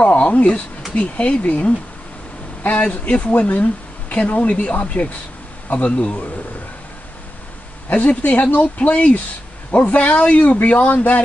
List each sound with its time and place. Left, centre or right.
0.0 s a sound: left
0.9 s speech: left
7.9 s speech: left